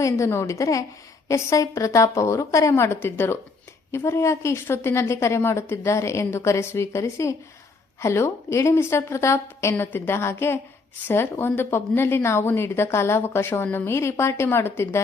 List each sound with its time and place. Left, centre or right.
0.0 s a woman's voice: left
0.5 s a woman's voice: left
2.7 s a woman's voice: left